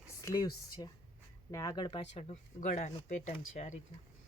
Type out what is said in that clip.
Sleeves છે ને આગળ પાછળનું ગળાનું પેટર્ન છે આ રીતના.